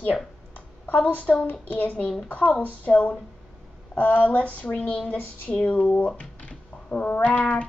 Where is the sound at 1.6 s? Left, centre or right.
Left.